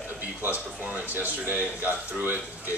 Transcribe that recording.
A B+ performance yesterday and got through it and gave